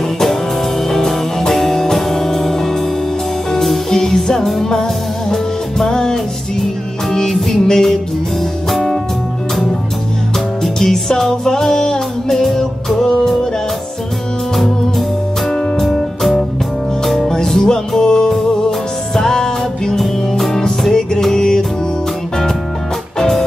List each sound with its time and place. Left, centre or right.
0.8 s music: centre
7.1 s music: centre
10.6 s music: centre
16.2 s music: centre
17.6 s music: left
20.0 s music: centre
20.9 s music: centre